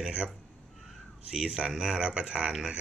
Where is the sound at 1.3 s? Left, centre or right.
Centre.